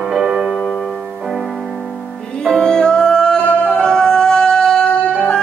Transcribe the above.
Io.